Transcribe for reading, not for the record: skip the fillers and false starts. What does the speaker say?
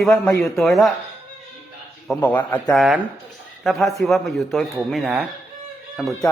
วะมาอยู่ตวยละ ผมบอกว่า อาจ๋ารย์ ถ้าพระศิวะมาอยู่ตวยผมนี่นะ ท่านบอก